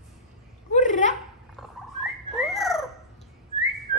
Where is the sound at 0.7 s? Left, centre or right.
Centre.